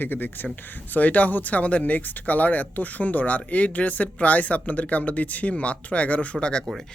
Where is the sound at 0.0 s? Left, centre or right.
Left.